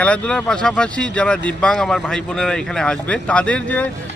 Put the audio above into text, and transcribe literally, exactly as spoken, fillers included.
খেলাধুলার পাশাপাশি যারা দিব্যাঙ্গ আমার ভাই বোনেরা এখানে আসবে, তাদের যে।